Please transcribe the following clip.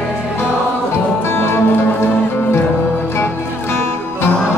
(no speech)